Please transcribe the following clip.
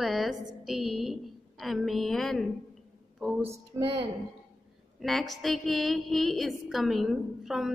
Postman, postman. Next देखिए, he is coming from.